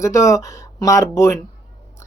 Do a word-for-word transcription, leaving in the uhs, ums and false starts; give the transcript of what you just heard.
তো মার বোন।